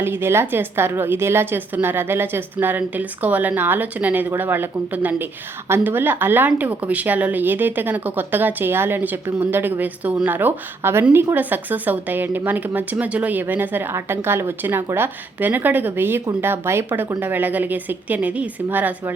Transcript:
ఇది ఎలా చేస్తారు, ఇది ఎలా చేస్తున్నారు, అది ఎలా చేస్తున్నారు అని తెలుసుకోవాలన్న ఆలోచన అనేది కూడా వాళ్ళకు ఉంటుందండి. అందువల్ల అలాంటి ఒక విషయాలలో ఏదైతే కనుక కొత్తగా చేయాలి అని చెప్పి ముందడుగు వేస్తూ ఉన్నారో అవన్నీ కూడా సక్సెస్ అవుతాయండి. మనకి మధ్య మధ్యలో ఏవైనా సరే ఆటంకాలు వచ్చినా కూడా వెనకడుగు వేయకుండా భయపడకుండా వెళ్ళగలిగే శక్తి అనేది ఈ సింహరాశి వాళ్ళ.